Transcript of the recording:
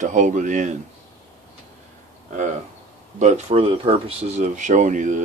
To hold it in. But for the purposes of showing you